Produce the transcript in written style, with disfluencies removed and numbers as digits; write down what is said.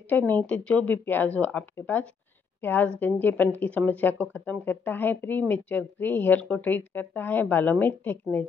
नहीं तो जो भी प्याज हो आपके पास। प्याज गंजेपन की समस्या को ख़त्म करता है, pre mature grey hair को ट्रीट करता है, बालों में थिकनेस।